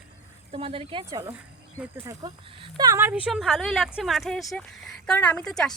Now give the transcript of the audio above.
তোমাদেরকে, চলো দেখতে থাকো। তো আমার ভীষণ ভালোই লাগছে মাঠে এসে, কারণ আমি তো চাষি।